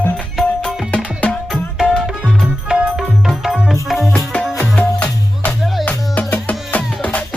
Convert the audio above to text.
தூதுவளை இளவரசி.